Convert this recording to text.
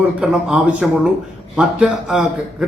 വൽക്കരണം ആവശ്യമുള്ളൂ. മറ്റ്.